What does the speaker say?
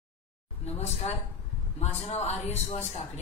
नमस्कार, माझं नाव आर्य सुहास काकडे.